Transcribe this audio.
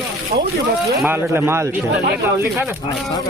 માલ એટલે માલ છે.